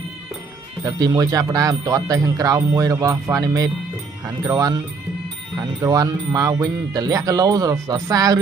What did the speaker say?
ទឹកទី1ចាប់ផ្ដើមទាត់ទៅខាងក្រោមមួយរបស់ Fanny Mate ផាន់ក្រាន់ផាន់ក្រាន់មកវិញតម្លាក់គីឡូសរសើរ។